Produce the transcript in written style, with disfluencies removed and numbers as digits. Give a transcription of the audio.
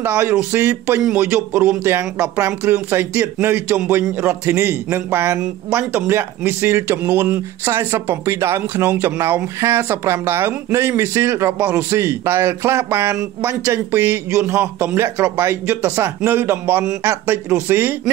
ដោយរុស្ស៊ីពេញមួយយប់ រួមទាំង15គ្រឿងផ្សេងទៀតនៅជុំវិញរដ្ឋធានី និងបានបាញ់ទម្លាក់មីស៊ីលចំនួន47ដើមក្នុងចំណោម55ដើមនៃមីស៊ីលរបស់រុស្ស៊ី ដែលខ្លះបានបាញ់ចេញពីយន្តហោះទម្លាក់គ្រាប់បែកយុទ្ធសាស្ត្រនៅតំបន់អាកទិករុស្ស៊ី។